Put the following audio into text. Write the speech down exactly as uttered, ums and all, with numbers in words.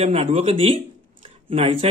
නඩුවකදී නයිසයි.